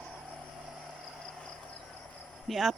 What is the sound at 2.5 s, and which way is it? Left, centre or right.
Speech, centre.